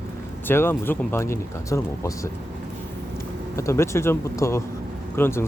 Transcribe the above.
제가 무조건 방이니까 저는 못 봤어요. 하여튼 며칠 전부터 그런 증.